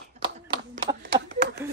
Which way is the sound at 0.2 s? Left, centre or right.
Centre.